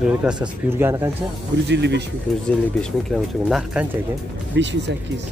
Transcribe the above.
Kraskasi yurgani qancha? 155 ming. 155 ming kilometr. Narx qancha ekan? 5800.